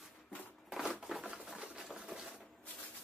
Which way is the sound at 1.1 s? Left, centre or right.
Centre.